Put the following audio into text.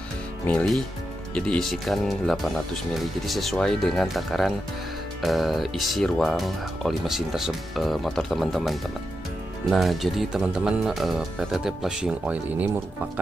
mili, jadi isikan 800 mili. Jadi sesuai dengan takaran isi ruang oli mesin tersebut, motor teman-teman. Nah, jadi teman-teman, PTT Flushing Oil ini merupakan